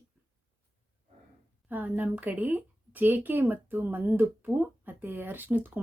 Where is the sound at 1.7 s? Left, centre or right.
Right.